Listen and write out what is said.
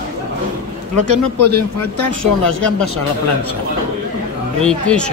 Lo que no pueden faltar son las gambas a la plancha. Riquísimas.